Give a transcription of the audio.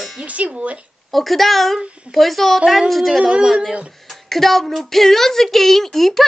65회? 그 다음 벌써 다른 주제가 넘어왔네요. 그 다음으로 밸런스 게임 2편.